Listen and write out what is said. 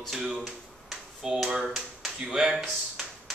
To 4qx.